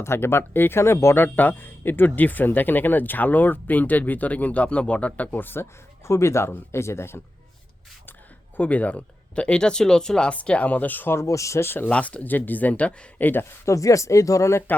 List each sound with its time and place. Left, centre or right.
0.0 s speech: left
6.1 s speech: left
8.5 s speech: left
11.1 s speech: left
11.6 s speech: left
11.9 s speech: left
13.7 s speech: left